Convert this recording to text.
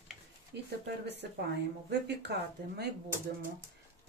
І тепер висипаємо. Випікати ми будемо.